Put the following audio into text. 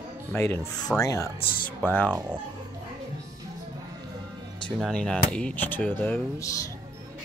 Made in France. Wow. $2.99 each, two of those.